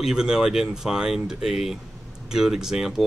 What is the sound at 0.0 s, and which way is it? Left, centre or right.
Speech, centre.